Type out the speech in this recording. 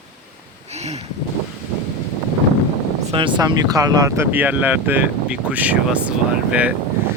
Sanırsam yukarılarda bir yerlerde bir kuş yuvası var ve